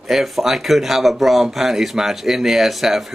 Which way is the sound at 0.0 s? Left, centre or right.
Centre.